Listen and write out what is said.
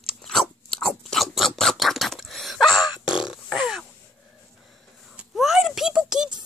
Why do people keep